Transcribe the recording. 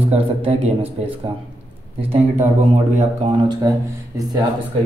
कर सकते हैं गेम स्पेस का। देखते हैं कि टर्बो मोड भी आपका ऑन हो चुका है, इससे आप इसका।